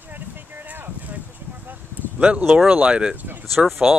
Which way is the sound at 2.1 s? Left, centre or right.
Right.